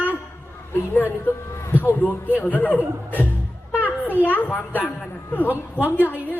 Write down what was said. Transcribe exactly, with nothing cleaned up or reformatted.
ปีหน้านี้ก็เท่าดวงแก้วแล้วเรา ปากเสีย ความดังกันนะ ความความใหญ่เนี่ย